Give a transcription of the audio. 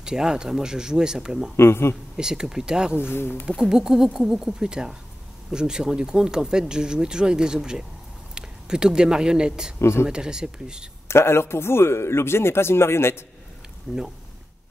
Théâtre, moi je jouais simplement. Et c'est que plus tard, beaucoup, beaucoup, beaucoup, beaucoup plus tard, où je me suis rendu compte qu'en fait, je jouais toujours avec des objets, plutôt que des marionnettes. Ça m'intéressait plus. Ah, alors pour vous, l'objet n'est pas une marionnette? Non.